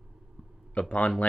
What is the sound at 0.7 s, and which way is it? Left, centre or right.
Speech, left.